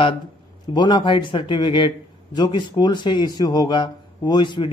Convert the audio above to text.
बाद bonafide certificate जो कि स्कूल से इश्यू होगा वो इस वीडियो।